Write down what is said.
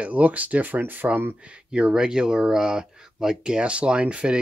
It looks different from your regular like gas line fitting.